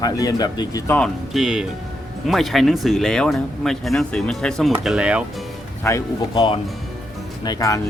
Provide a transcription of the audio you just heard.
เรียนแบบดิจิตอลที่ไม่ใช้หนังสือแล้วนะไม่ใช้หนังสือไม่ใช้สมุดกันแล้ว ใช้อุปกรณ์ ในการ